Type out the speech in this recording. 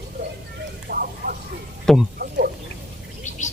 ตุ่ม